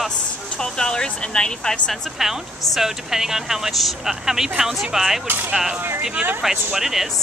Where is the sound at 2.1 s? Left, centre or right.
Centre.